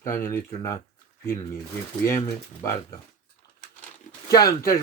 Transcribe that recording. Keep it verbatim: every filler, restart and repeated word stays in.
Czytania listu na filmie. Dziękujemy bardzo. Chciałem też.